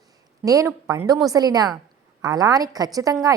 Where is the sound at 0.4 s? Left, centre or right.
Centre.